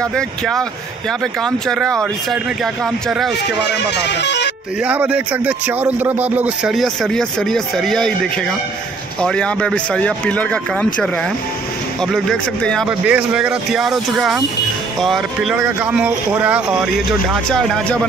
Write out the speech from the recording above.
हैं क्या यहाँ पे काम चल रहा है और इस साइड में क्या काम चल रहा है उसके बारे में बताते हैं। तो यहाँ पर देख सकते हैं चारों तरफ आप लोग को सरिया सरिया सरिया सरिया ही देखेगा। और यहाँ पे अभी सरिया पिलर का काम चल रहा है। आप लोग देख सकते हैं यहाँ पे बेस वगैरह तैयार हो चुका है और पिलर का काम हो रहा है। और ये जो ढांचा बना।